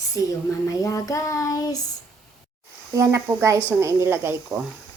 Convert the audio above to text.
See you mamaya, guys. Ayan na po guys yung inilagay ko.